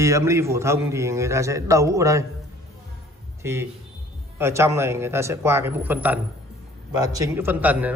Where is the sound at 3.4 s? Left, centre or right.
Centre.